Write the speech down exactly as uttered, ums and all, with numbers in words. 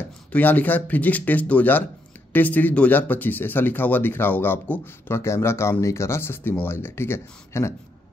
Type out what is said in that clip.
तो यहाँ लिखा है फिजिक्स टेस्ट दो हज़ार टेस्ट सीरीज दो हज़ार पच्चीस, ऐसा लिखा हुआ दिख रहा होगा आपको। थोड़ा कैमरा काम नहीं कर रहा, सस्ती मोबाइल है, ठीक है, है ना।